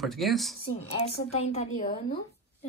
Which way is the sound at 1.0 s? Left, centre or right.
Centre.